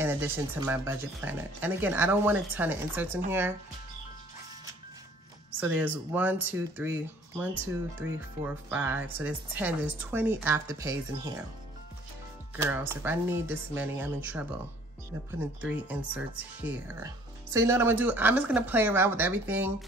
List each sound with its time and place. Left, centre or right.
0.0 s speech: centre
5.6 s speech: centre
12.5 s speech: centre
15.6 s speech: centre